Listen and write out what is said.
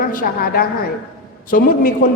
มะชะฮาดะให้ สมมุติมีคน